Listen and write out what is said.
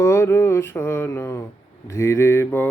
বরষণ ধীরে।